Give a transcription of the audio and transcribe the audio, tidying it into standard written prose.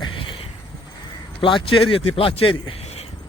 പ്ലാച്ചേരി എത്തി. പ്ലാച്ചേരി.